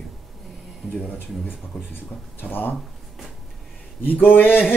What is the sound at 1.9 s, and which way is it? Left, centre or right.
Speech, left.